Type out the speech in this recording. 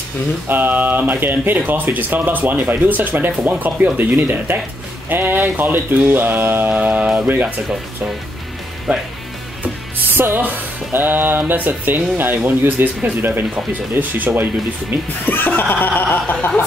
I can pay the cost, which is counter blast 1. If I do search my deck for one copy of the unit that attacked, and call it to rear guard circle. So, right. So, that's a thing. I won't use this because you don't have any copies of this. Shisho, why you do this to me?